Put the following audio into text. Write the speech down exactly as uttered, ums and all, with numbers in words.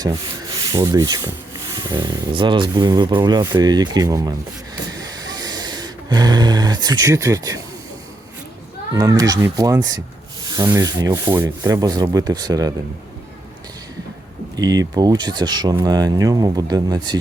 Водичка. Е, Зараз будемо виправляти який момент. Е, Цю четверть на нижній планці, на нижній опорі треба зробити всередину. І вийде, що на ньому буде на цій.